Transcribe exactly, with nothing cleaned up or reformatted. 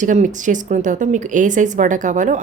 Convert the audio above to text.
మంచిగా మిక్స్ చేసుకున్న తర్వాత మీకు ఏ సైజ్ వడ కావాలో.